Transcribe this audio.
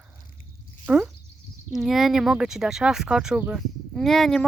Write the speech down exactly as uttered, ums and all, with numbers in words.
Hmm? Nie, nie mogę ci dać. A, skoczyłby. Nie, nie mogę.